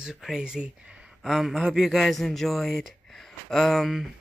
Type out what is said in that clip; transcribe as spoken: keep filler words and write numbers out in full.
Is crazy. Um, I hope you guys enjoyed. Um.